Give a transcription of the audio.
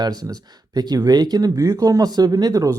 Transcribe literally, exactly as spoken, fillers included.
Dersiniz. Peki V ikinin büyük olması sebebi nedir o